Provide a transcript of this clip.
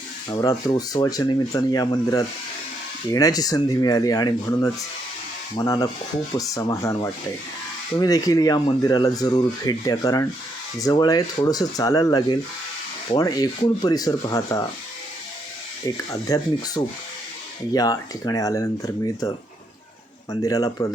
नवरात्र उत्सवाच्या निमित्ताने या मंदिरात येण्याची संधी मिळाली आणि म्हणूनच मनाला खूप समाधान वाटतंय. तुम्ही देखील या मंदिराला जरूर भेट द्या, कारण जवळ आहे, थोडंसं चालायला लागेल, पण एकूण परिसर पाहता एक आध्यात्मिक सुख या ठिकाणी आल्यानंतर मिळतं. मंदिराला.